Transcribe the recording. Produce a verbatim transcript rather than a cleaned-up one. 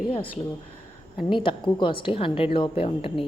అసలు అన్నీ తక్కువ కాస్ట్, హండ్రెడ్ లోపే ఉంటున్నాయి.